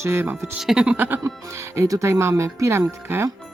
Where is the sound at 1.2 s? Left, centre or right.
Right.